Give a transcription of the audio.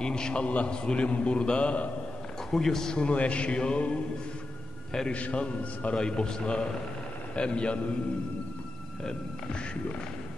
İnşallah zulüm burada kuyusunu eşiyor. Perişan Saraybosna hem yanıp hem üşüyor.